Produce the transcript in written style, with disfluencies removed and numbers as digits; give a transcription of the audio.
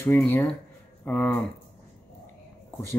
Between here. Of course,